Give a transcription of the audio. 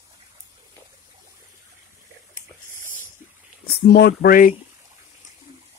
Smoke break.